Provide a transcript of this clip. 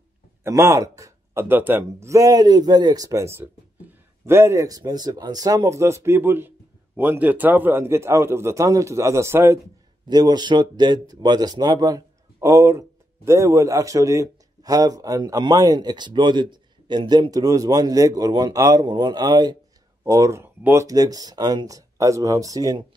a mark at that time. Very, very expensive. Very expensive. And some of those people, when they travel and get out of the tunnel to the other side, they were shot dead by the sniper, or they will actually have a mine exploded in them to lose one leg or one arm or one eye or both legs. And as we have seen